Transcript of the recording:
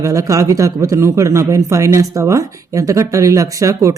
Coffee తాకపోతే నువ్వు కూడా నా పైన ఫైన్ వేస్తావా? ఎంత కట్టాలి? 1,00,000 కోట్లు?